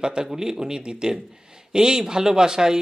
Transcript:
পাতাগুলি উনি দিতেন। এই ভালোবাসা, এই